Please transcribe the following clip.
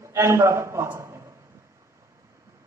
n बराबर 5 आ जाएगा।